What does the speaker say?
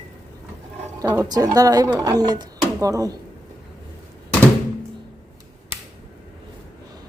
এটা হচ্ছে, দাঁড়া, এবার আমি গরম।